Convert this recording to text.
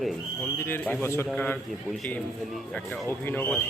মন্দিরের এবছরকার যে বৈশাখী থিম একটা অভিনব।